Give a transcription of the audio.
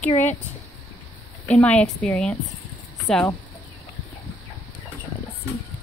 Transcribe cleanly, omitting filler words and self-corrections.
Accurate in my experience. So, try to see.